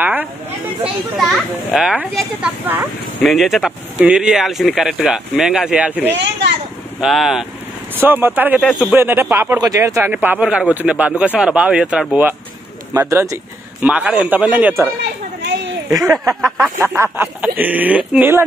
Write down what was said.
మేము చేసే తప్ప, మీరు చేయాల్సింది కరెక్ట్ గా, మేము కాదు చేయాల్సింది. సో మొత్తానికి అయితే సుబ్బు ఏంటంటే పాపడికి చేర్చాలని పాపడి కాడికి వచ్చింది. అందుకోసం వాళ్ళ బాగా చేస్తున్నాడు బువ్వ మధ్యలోంచి. మా కాడ ఎంతమంది అని చేస్తారు నీళ్ళ.